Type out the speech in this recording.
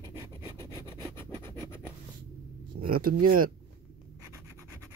Nothing yet.